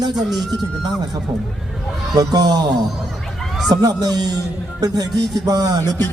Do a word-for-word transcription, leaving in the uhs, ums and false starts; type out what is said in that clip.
น่าจะมีคิดถึงกันบ้างแหละครับผม แล้วก็ สำหรับในเป็นเพลงที่คิดว่าในปี